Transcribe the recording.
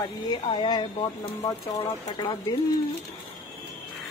और ये आया है बहुत लंबा चौड़ा तकड़ा बिल।